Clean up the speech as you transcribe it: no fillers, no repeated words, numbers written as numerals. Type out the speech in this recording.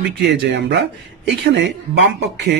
বিক্রিয়ায় যাই আমরা। এইখানে বাম পক্ষে।